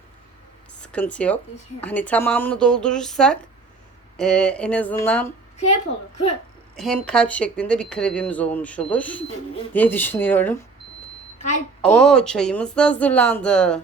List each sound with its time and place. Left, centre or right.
0.8 s speech: centre
6.7 s speech: centre
11.8 s speech: centre